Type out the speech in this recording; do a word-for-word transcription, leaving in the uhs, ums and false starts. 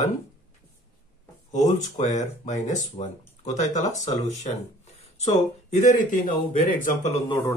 One whole square minus one. ಗೊತ್ತಾಯ್ತಲ್ಲ solution. So ಇದೇ ರೀತಿ ನಾವು ಬೇರೆ ಎಕ್ಸಾಂಪಲ್ ಒಂದು ನೋಡೋಣ.